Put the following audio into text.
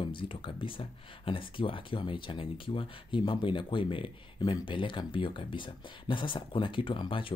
Mzito kabisa, anasikiwa akiwa amechanganyikiwa. Hii mambo inakuwa imempeleka mbio kabisa. Na sasa kuna kitu ambacho.